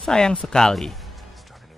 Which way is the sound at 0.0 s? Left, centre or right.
Left.